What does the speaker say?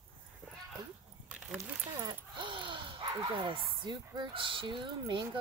What do we got? We got a Superchew mango